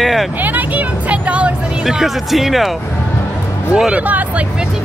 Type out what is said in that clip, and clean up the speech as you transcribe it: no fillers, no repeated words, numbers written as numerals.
And I gave him $10 and he lost. Because of Tino. What a lost like 50.